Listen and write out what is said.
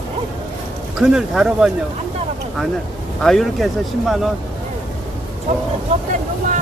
그늘 달아봤냐고? 안 달아봤어. 안 해. 아, 이렇게 해서 10만 원?